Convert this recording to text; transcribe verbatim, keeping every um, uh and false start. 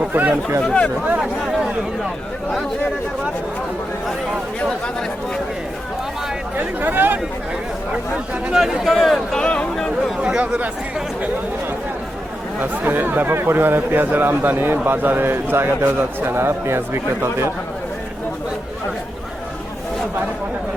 পরিমাণ পেঁয়াজ উঠছে। আজকে ব্যাপক পরিমাণে পেঁয়াজের আমদানি, বাজারে জায়গা দেওয়া যাচ্ছে না পেঁয়াজ বিক্রেতাদের।